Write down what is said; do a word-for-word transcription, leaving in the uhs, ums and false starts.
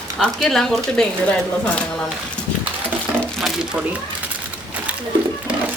ബാക്കിയെല്ലാം കുറച്ച് ഡേഞ്ചർ ആയിട്ടുള്ള സാധനങ്ങളാണ്. മല്ലിപ്പൊടി.